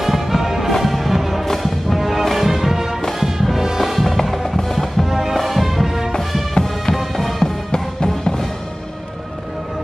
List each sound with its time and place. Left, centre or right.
0.0 s music: centre
6.5 s music: centre
7.2 s music: centre
7.4 s music: left